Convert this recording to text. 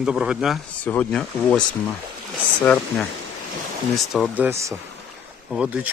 Доброго дня. Сьогодні 8 серпня, місто Одеса. Водичка.